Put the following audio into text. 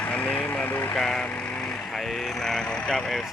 อันนี้มาดูการ ไถนาของเจ้าเอล